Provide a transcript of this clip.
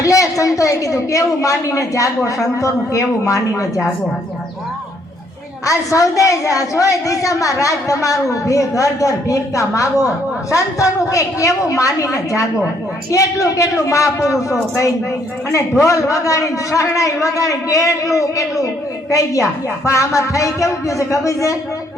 એટલે સંતોએ કીધું, કેવું માનીને જાગો, સંતોનું કેવું માનીને જાગો. આ સૌદે સોય દિશામાં રાજ તમારું, ઘર ઘર ભીખતા માગો. સંતોનું કે કેવું માનીને જાગો. કેટલું કેટલું મહાપુરુષો કહી અને ઢોલ વગાડીને, શરણાઈ વગાડી કેટલું કેટલું કહી ગયા. પણ આમાં થઈ કેવું ગયું છે ખબર છે?